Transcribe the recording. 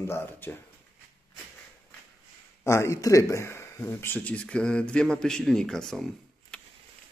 Standardzie. A i tryby. Przycisk. Dwie mapy silnika są.